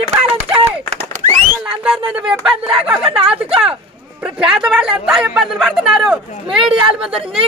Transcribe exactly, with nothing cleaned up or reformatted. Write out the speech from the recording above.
పరిపాలన చేయి. ప్రజలందరినీ నువ్వు ఇబ్బంది లేకోకుండా ఆదుకో. పేదవాళ్ళు ఎంతో ఇబ్బందులు పడుతున్నారు. మీడియాల ముందు.